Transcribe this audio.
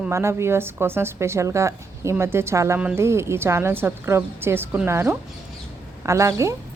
మన వ్యూవర్స్ కోసం స్పెషల్గా ఈ మధ్య చాలామంది ఈ ఛానల్ సబ్స్క్రైబ్ చేసుకున్నారు. అలాగే.